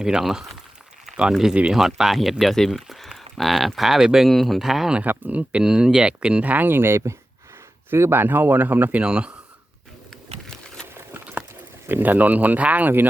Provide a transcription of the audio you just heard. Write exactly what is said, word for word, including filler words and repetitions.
พี่น้องเนาะ ก่อนที่สิไปฮอดป่าเห็ดเดี๋ยวสิ มาพาไปเบิ่งหนทางนะครับ เป็นแยกเป็นทางอย่างไร คือบ้านเฮาบ่นะครับเนาะพี่น้องเนาะ เป็นถนนหนทางนะพี่น้อง.